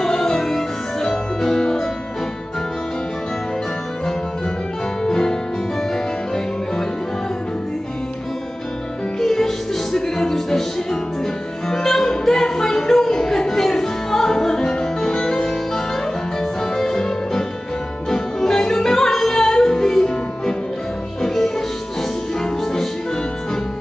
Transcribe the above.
Coisa que me cala. Nem no meu olhar digo que estes segredos da gente não devem nunca ter fala. Nem no meu olhar digo que estes segredos da gente.